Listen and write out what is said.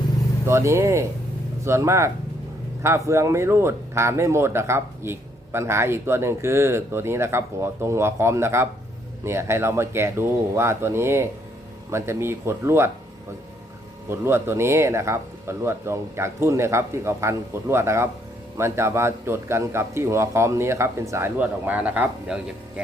ตัวนี้ส่วนมาก ถ้าเฟืองไม่รูดถ่านไม่หมดนะครับ อีกปัญหาอีกตัวหนึ่งคือตัวนี้นะครับหัวตรงหัวคอมนะครับ เนี่ยให้เรามาแกะดูว่าตัวนี้ มันจะมีขดลวด ขดลวดตัวนี้นะครับขดลวดตรงจากทุ่นเนี่ยครับที่เขาพันขดลวดนะครับ มันจะมาจดกันกับที่หัวคอมนี้ครับเป็นสายลวดออกมานะครับ เดี๋ยวจะแกะ